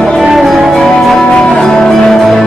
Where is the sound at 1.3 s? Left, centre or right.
Left.